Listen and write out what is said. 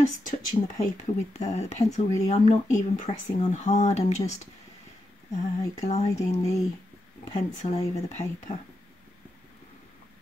Just touching the paper with the pencil really. I'm not even pressing on hard, I'm just gliding the pencil over the paper.